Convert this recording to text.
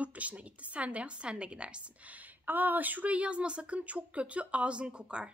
Yurt dışına gitti. Sen de yaz, sen de gidersin. Aa, şurayı yazma sakın, çok kötü, ağzın kokar.